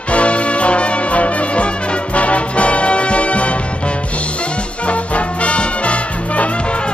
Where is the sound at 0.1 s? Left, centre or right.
Left.